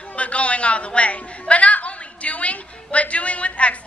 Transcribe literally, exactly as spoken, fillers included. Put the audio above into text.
but going all the way. But not only doing, but doing with excellence.